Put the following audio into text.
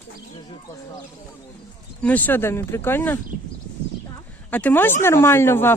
Ну що, Дамі, прикольно? А ти можеш нормально?